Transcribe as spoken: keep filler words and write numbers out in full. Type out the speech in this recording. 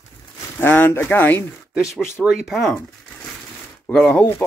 And again, this was three pounds. We've got a whole